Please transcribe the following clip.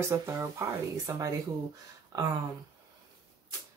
A third party, somebody who